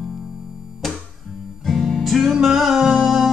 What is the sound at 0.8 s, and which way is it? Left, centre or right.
Music, centre.